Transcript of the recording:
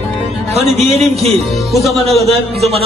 Hani diyelim ki bu zamana kadar, bu zamana